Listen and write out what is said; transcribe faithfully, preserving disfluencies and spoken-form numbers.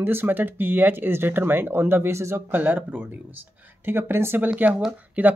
In this method P H is determined on the basis of colour produced. ठीक है, principal क्या हुआ कि द